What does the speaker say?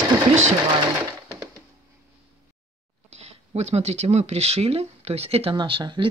Пришиваем. Вот смотрите, мы пришили, то есть это наша